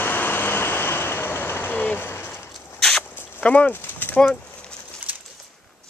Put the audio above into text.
Come on, come on.